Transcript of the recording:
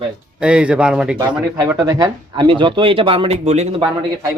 এই যে বার্মাটিক। বার্মাটিক ফাইবারটা দেখেন, আমি যত এটা বার্মাটিক বলি কিন্তু বার্মাটিকের ফাইবার।